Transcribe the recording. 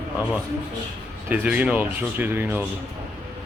Ama tedirgin oldu, çok tedirgin oldu.